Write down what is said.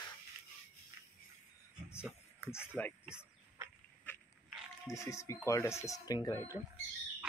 So it's like this. This is we called as a spring rider.